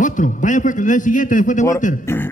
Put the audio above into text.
Otro, vaya pues que le dé el siguiente después de Walter.